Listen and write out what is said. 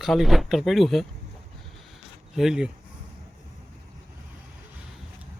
ખાલી ટ્રેક્ટર પડ્યું છે, જોઈ લ્યો.